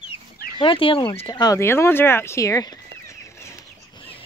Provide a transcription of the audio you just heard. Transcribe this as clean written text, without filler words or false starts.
Where'd the other ones go? Oh, the other ones are out here.